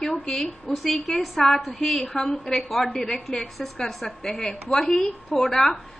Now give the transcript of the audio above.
क्योंकि उसी के साथ ही हम record directly access कर सकते हैं। वही थोड़ा।